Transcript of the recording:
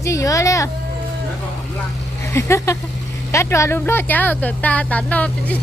Tsis yuav li. Kab ruas lus Nplog cab kawm tas tav no.